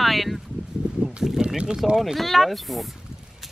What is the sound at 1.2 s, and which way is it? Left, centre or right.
Boat, centre.